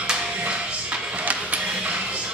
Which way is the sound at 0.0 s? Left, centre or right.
Right.